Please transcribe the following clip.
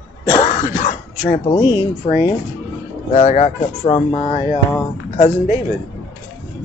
Trampoline frame that I got cut from my cousin David.